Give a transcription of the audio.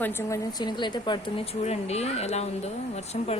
కొంచెం కొంచెం చినుకులు అయితే పడుతుంది. చూడండి ఎలా ఉందో వర్షం.